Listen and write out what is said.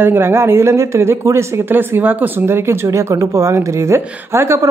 ஆனால் இதுலேருந்தே தெரியுது கூடிய சீக்கிரத்தில் சிவாக்கும் சுந்தரிக்கும் ஜோடியாக கொண்டு போவாங்கன்னு தெரியுது. அதுக்கப்புறம்.